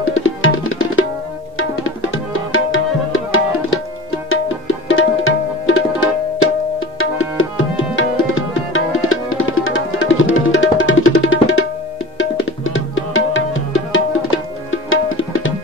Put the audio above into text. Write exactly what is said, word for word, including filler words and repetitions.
(no speech)